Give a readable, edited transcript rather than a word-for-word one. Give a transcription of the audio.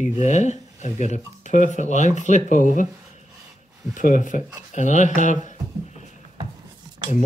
There, I've got a perfect line, flip over, and perfect. And I have, in